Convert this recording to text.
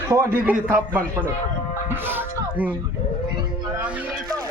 100 degree તાપમાન પડે.